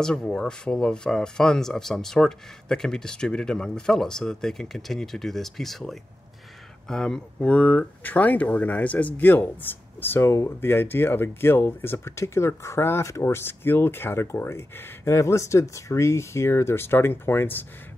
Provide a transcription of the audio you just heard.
Reservoir full of funds of some sort that can be distributed among the fellows so that they can continue to do this peacefully. We're trying to organize as guilds. So the idea of a guild is a particular craft or skill category. And I've listed three here, their starting points.